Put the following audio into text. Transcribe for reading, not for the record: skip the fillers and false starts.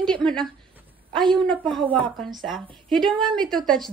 Hindi man, ayaw na pahawakan sa akin. He don't want me to touch.